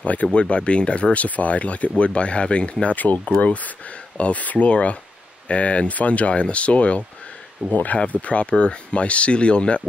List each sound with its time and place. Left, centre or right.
0.0 s speech: left
7.7 s speech: left